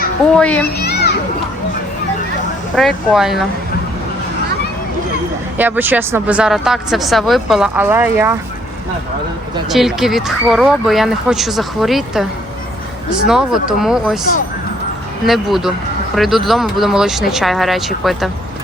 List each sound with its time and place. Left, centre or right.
0.3 s speech: centre
2.7 s speech: centre
5.5 s speech: centre
9.6 s speech: centre
13.2 s speech: centre
15.3 s speech: centre